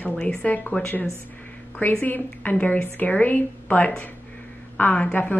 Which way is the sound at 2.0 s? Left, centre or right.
Left.